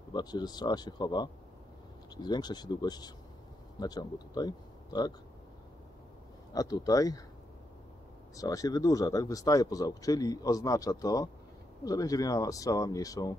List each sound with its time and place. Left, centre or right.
0.1 s speech: centre
6.5 s speech: centre
8.4 s speech: centre